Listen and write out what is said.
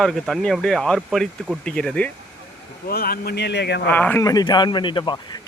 இருக்குது. தண்ணி அப்படியே ஆர்ப்பரித்து கொட்டுகிறது. இப்போ ஆன் பண்ணியா இல்லையா கேமரா? ஆன் பண்ணிட்டேன்ப்பா.